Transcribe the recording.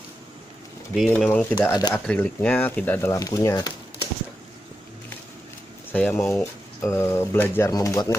Jadi ini memang tidak ada akriliknya, tidak ada lampunya. Saya mau belajar membuatnya.